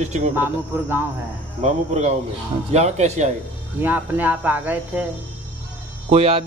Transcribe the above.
District में मामूपुर गांव है। मामूपुर गांव में। यहाँ कैसे आए? यहाँ अपने आप आ गए थे। कोई।